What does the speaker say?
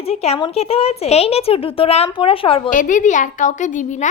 যে কেমন খেতে হয়েছে। এই নে ছোটু, তোর আম পোড়া শরবত। এ দিদি, আর কাউকে দিবি না?